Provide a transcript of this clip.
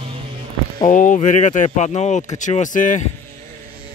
О, веригата е паднала, откачила се.